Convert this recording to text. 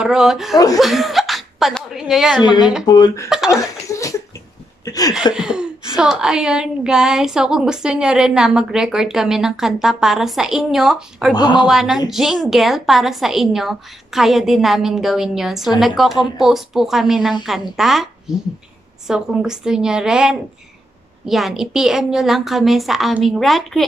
Ron. Panoorin nyo yan, mga Swimming pool. So, ayun guys. So, kung gusto nyo rin na mag-record kami ng kanta para sa inyo or gumawa ng jingle para sa inyo, kaya din namin gawin yon. So, nagko-compose po kami ng kanta. So, kung gusto nyo rin, yan, i-PM nyo lang kami sa aming Rad.